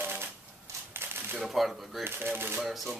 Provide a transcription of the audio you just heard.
Been a part of a great family, learned so